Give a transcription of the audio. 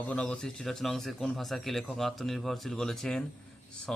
নব সৃষ্টি রচনা অংশে কোন ভাষাকে লেখক আত্মনির্ভরশীল বলেছেন?